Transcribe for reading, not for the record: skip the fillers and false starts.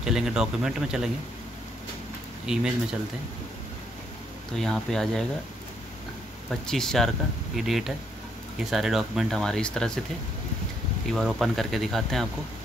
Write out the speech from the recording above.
चलेंगे डॉक्यूमेंट में, चलेंगे इमेज में चलते हैं, तो यहाँ पे आ जाएगा 25/4 का ये डेट है। ये सारे डॉक्यूमेंट हमारे इस तरह से थे। एक बार ओपन करके दिखाते हैं आपको।